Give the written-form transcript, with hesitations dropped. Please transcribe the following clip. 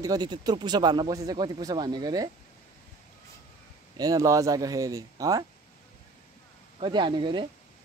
कति त्यत्रो पुसअप हान्न बसे चाहिँ कति पुसअप हानेको अरे? होइन लजाएको फेरि। कति हानेको अरे?